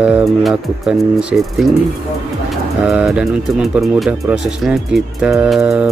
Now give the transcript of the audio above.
Melakukan setting, dan untuk mempermudah prosesnya kita